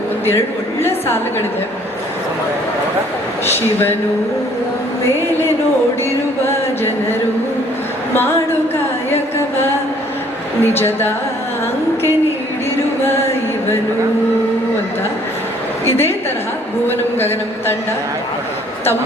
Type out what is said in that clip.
ಒಂದೆರಡು ಒಳ್ಳೆ ಸಾಲುಗಳಿದೆ. ಶಿವನು ಮೇಲೆ ನೋಡಿರುವ ಜನರು ಮಾಡೋ ಕಾಯಕವ ನಿಜದ ಅಂಕೆ ನೀಡಿರುವ ಇವನು ಅಂತ. ಇದೇ ತರಹ ಭುವನಂ ಗಗನಂ ತಂಡ ತಮ್ಮ.